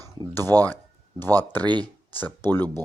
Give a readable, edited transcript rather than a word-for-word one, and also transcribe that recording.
2, 2-3 це по-любому.